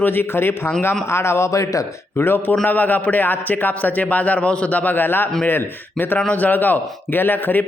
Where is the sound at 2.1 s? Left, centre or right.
Left.